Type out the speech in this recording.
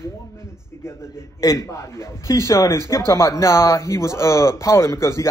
And Keyshawn and Skip talking about, nah, he was Paulie because he